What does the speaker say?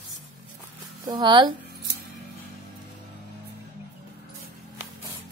તો હાલ.